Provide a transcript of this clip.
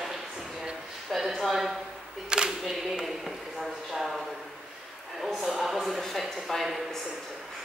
Procedure. But at the time, it didn't really mean anything because I was a child and also I wasn't affected by any of the symptoms.